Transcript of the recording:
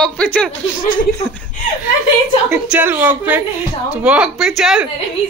Walk पे चल। चल वॉक पे, वॉक पे चल।